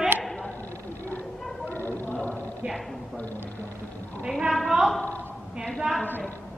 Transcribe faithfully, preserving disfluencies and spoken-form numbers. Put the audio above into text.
Yeah. Big half halt. Hands up.